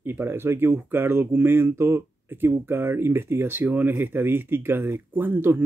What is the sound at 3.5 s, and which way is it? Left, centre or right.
Speech, right.